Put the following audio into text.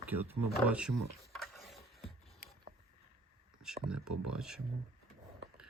От ми бачимо. Чи не побачимо?